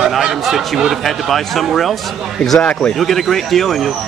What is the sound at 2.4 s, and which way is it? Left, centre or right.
Speech, centre.